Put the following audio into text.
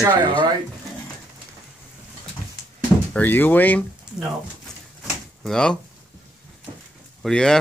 Guy, all right? Are you Wayne? No. No? What do you have?